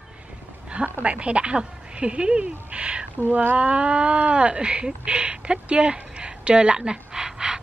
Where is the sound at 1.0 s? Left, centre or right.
Right.